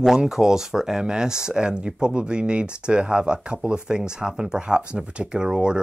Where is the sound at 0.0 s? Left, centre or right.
Centre.